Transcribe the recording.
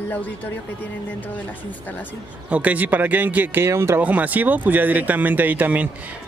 auditorio que tienen dentro de las instalaciones. Ok, sí, para quien quiera un trabajo masivo, pues ya directamente ahí también.